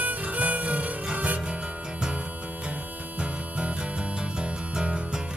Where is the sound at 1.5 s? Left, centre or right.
Right.